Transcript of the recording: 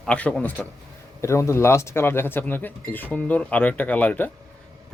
850 টাকা। এটার মধ্যে লাস্ট কালার দেখাচ্ছে আপনাকে, এই যে সুন্দর আরও একটা কালার, এটা।